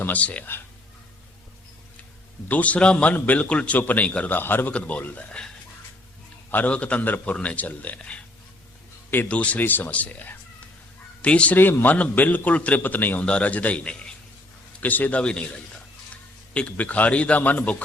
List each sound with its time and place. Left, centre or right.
0.0 s a man's voice: centre
2.5 s a man's voice: centre
6.5 s a man's voice: centre